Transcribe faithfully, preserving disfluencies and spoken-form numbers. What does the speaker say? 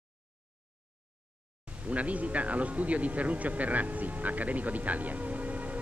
Una visita allo studio di Ferruccio Ferrazzi, accademico d'Italia.